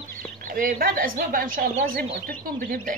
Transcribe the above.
بعد أسبوع بقى ان شاء الله زي ما قلت لكم بنبدا.